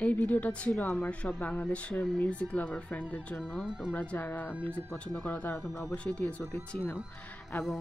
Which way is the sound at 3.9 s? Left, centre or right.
Centre.